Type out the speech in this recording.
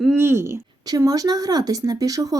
Ні. Чи можна гратись на пішохідному?